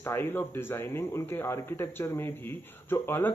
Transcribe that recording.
Style of designing, उनके architecture में भी जो अलग।